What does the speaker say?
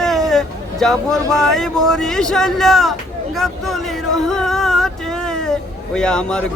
জাফর ভাই বরিশাল্লা গাবতলির হাটে, ওই আমার।